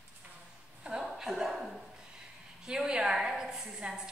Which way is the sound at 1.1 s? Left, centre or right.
Centre.